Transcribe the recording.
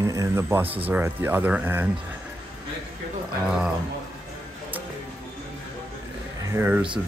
And the buses are at the other end. Here's a